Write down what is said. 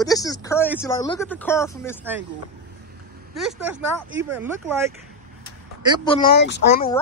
But this is crazy. Like, look at the car from this angle. This does not even look like it belongs on the